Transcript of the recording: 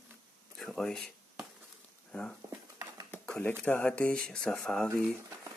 Für euch. Ja. Collector hatte ich, Safari.